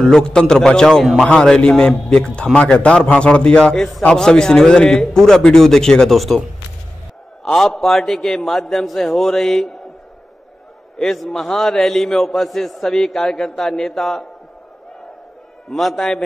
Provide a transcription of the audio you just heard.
लोकतंत्र बचाओ महारैली में एक धमाकेदार भाषण दिया। आप सभी से निवेदन की पूरा वीडियो देखिएगा दोस्तों। आप पार्टी के माध्यम से हो रही इस महारैली में उपस्थित सभी कार्यकर्ता, नेता, माताएं।